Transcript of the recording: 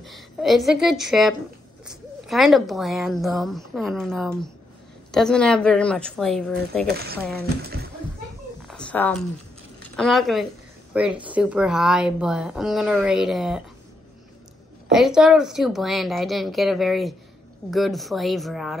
It's a good chip. It's kind of bland though. I don't know. Doesn't have very much flavor. I think it's bland. So I'm not going to rate it super high, but I'm going to rate it. I just thought it was too bland. I didn't get a very good flavor out